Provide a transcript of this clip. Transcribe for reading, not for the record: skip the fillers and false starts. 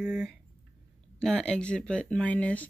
Not exit, but minus.